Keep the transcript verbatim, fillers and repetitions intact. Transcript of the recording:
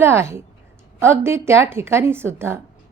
आहे, अगदी त्या ठिकाणी सुद्धा.